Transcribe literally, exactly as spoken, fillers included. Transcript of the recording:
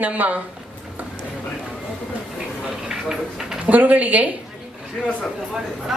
ನಮ್ಮ ಗುರುಗಳಿಗೆ.